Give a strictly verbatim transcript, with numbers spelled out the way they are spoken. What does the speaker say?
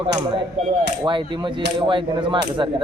काम नाही. वायदी म्हणजे वायदीनंच मागं सारखी.